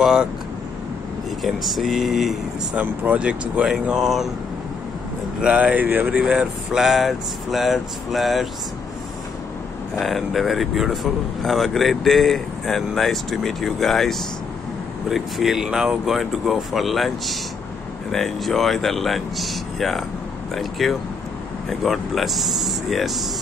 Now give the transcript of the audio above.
Park. You can see some projects going on. The drive everywhere, flats, flats, flats, and very beautiful. Have a great day and nice to meet you guys. Brickfield now going to go for lunch and enjoy the lunch. Yeah, thank you. May God bless. Yes.